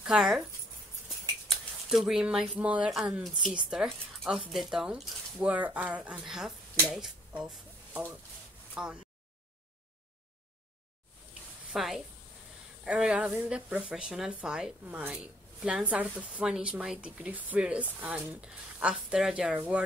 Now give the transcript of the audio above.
Car to bring my mother and sister of the town where I and have place of our own. 5. Regarding the professional field, my plans are to finish my degree first and after a year.